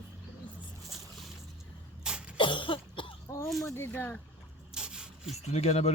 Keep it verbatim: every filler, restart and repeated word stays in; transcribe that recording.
Olmadı da. Üstünü gene böyle.